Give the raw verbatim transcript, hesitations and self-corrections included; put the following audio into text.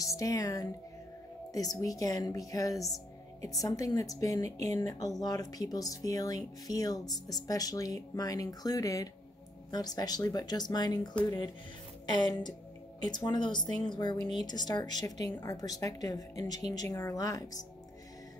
Understand this weekend, because it's something that's been in a lot of people's feeling fields, especially mine included, not especially, but just mine included. And it's one of those things where we need to start shifting our perspective and changing our lives.